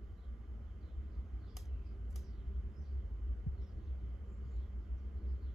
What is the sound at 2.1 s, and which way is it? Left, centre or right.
Vehicle, centre.